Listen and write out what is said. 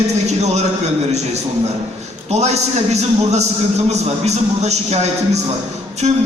Milletvekili olarak göndereceğiz onları. Dolayısıyla bizim burada sıkıntımız var. Bizim burada şikayetimiz var. Tüm